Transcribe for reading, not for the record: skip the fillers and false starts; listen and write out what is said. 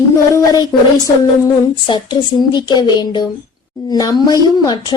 இன்னொருவரை குறை சொல்லும் முன் சற்று சிந்திக்க வேண்டும். நம்மையும் மற்ற.